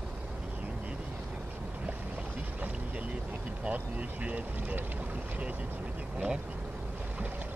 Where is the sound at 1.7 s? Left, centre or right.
Right.